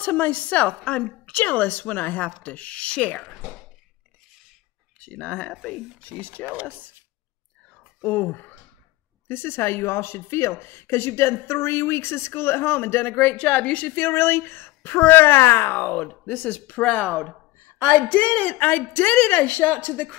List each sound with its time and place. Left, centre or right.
0.0 s a woman's voice: left
5.0 s a woman's voice: left
6.4 s speech: right
8.0 s a woman's voice: left
13.9 s speech: left
16.0 s a woman's voice: left